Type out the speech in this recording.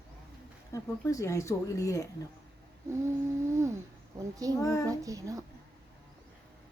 แล้วเพิ่นคือสิให้โชคอีหลีแหละเนาะ อืม ขนคิงลุกเนาะเจ๊เนาะ